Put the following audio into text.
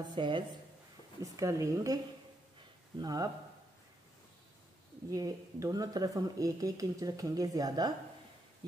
Size इसका लेंगे नाप, ये दोनों तरफ हम 1-1 इंच रखेंगे ज़्यादा।